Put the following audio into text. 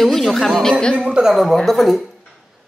Ñu xam ni que Li Mountaga doon wax dafa ni.